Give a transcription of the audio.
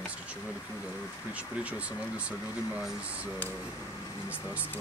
Nesreću, veliki udar. Pričao sam ovdje sa ljudima iz Ministarstva.